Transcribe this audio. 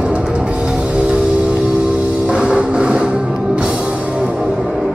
(no speech)